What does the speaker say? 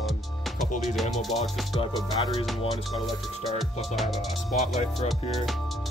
A couple of these ammo boxes, so I put batteries in one, it's got electric start, plus I have a spotlight for up here.